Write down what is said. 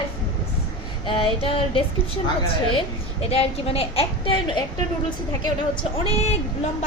Noodles. এটার description হচ্ছে, এটা আর কি মানে একটা একটা নুডলসই থাকে, ওটা হচ্ছে অনেক লম্বা।